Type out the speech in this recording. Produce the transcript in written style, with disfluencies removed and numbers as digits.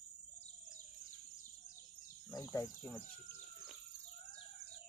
नई टाइप की मच्छी।